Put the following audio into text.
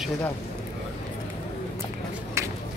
Şeyler.